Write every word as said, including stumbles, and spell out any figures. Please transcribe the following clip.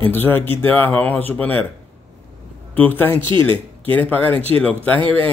Entonces aquí te vas, vamos a suponer, tú estás en Chile, quieres pagar en Chile, o estás en,